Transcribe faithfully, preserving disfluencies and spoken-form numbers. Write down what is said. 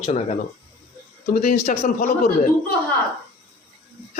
না কেন? তুমি তো ইনস্ট্রাকশন ফলো আমার তো করবে। দুটো হাত।